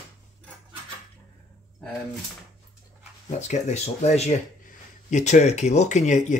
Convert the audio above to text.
Let's get this up. There's your turkey look and your